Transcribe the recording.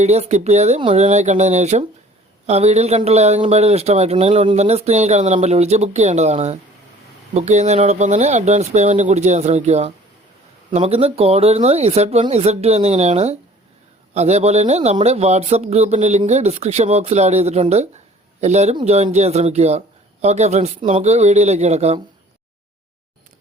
Video skip ചെയ്യാതെ മുഴുവനായി കണ്ടതിന് ശേഷം ആ വീഡിയോയിൽ കണ്ടുള്ള ഏതെങ്കിലും ബേഡുകൾ ഇഷ്ടമായിട്ടുണ്ടെങ്കിൽ ഉടൻ തന്നെ സ്ക്രീനിൽ കാണുന്ന നമ്പറിൽ വിളിച്ച് ബുക്ക് ചെയ്യേണ്ടതാണ്. ബുക്ക് ചെയ്യുന്നതിനോടൊപ്പം തന്നെ അഡ്വാൻസ് പേയ്മെൻറ്റും കൂടി ചെയ്യാൻ ശ്രമിക്കുക. നമുക്കിന്ന് കോഡ് വരുന്നത് Z1, Z2 എന്നിങ്ങനെയാണ്. അതേപോലെ തന്നെ നമ്മുടെ വാട്സപ്പ് ഗ്രൂപ്പിന്റെ ലിങ്ക് ഡിസ്ക്രിപ്ഷൻ ബോക്സിൽ ആഡ് ചെയ്തിട്ടുണ്ട്. എല്ലാവരും ജോയിൻ ചെയ്യാൻ ശ്രമിക്കുക. ഓക്കെ ഫ്രണ്ട്സ്, നമുക്ക് വീഡിയോയിലേക്ക് കടക്കാം.